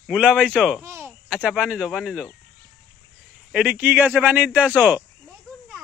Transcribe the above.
মূলা পাইছো? হ্যাঁ। আচ্ছা পানি দাও, পানি দাও। এটি কি গাছে পানি দিতেছো? বেগুন।